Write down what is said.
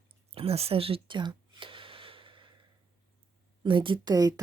На все життя, на дітей.